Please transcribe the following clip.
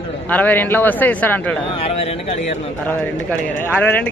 62లో వస్తే ఇస్తాడంటాడు. 62కి అడిగారు. 62కి అడిగారు. 62.